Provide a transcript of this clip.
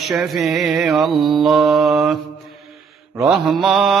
Şefiallah. Rahman.